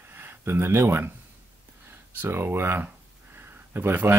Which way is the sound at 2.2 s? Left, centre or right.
Right.